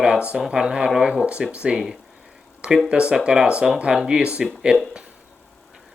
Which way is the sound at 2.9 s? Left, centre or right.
Centre.